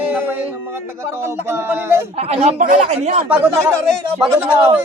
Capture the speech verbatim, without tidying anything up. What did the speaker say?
Ng mga taga-Toba. Ay, napakalaki niyan. Pagod na. Pagod na.